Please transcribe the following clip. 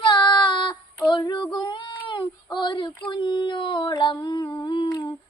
ഒഴുകും ഒരു കുഞ്ഞോളം.